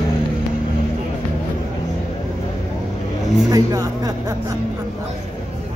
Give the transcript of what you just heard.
छैन।